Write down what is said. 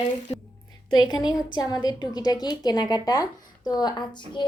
তো এখানেই হচ্ছে আমাদের টুকিটাকি কেনাকাটা। তো আজকে।